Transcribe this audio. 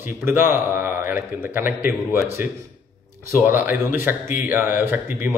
இப்படி தான் எனக்கு இந்த கனெக்டே உருவாச்சு. ஸோ அதான் இது வந்து சக்தி பீமா.